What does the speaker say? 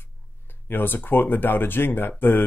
You know, there's a quote in the Tao Te Ching that the